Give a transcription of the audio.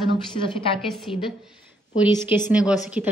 Não precisa ficar aquecida. Por isso que esse negócio aqui tá